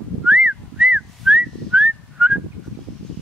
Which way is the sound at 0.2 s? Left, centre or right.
Centre.